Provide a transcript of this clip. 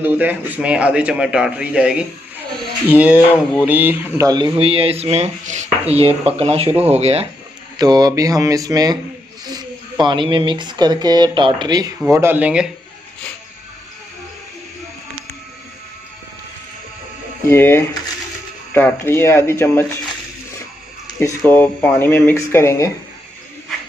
दूध है, उसमें आधे चम्मच टाटरी जाएगी। ये अंगूरी डाली हुई है इसमें, तो ये पकना शुरू हो गया है। तो अभी हम इसमें पानी में मिक्स करके टाटरी वो डालेंगे। ये टाटरी है आधी चम्मच, इसको पानी में मिक्स करेंगे।